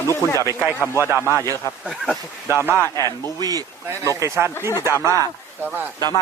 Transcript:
นุคุณอย่าไปใกล้คำว่าดราม่าเยอะครับ Drama and movie location นี่มีดราม่า ดราม่า ดราม่า。